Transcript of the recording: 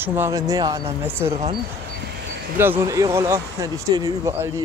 Schon mal näher an der Messe dran. Wieder so ein E-Roller, ja, die stehen hier überall, die